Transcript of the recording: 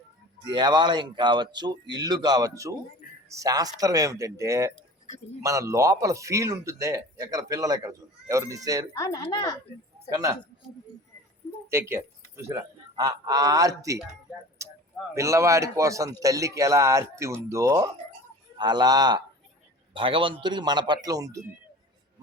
దేవాలయం కావచ్చు, ఇల్లు కావచ్చు, శాస్త్రం ఏమిటంటే మన లోపల ఫీల్ ఉంటుందే. ఎక్కడ పిల్లలు ఎక్కడ చూడు, ఎవరు మిస్ అయ్యారు కన్నా? Take care. చూసారా ఆ ఆర్తి, పిల్లవాడి కోసం తల్లికి ఎలా ఆర్తి ఉందో అలా భగవంతుడికి మన పట్ల ఉంటుంది.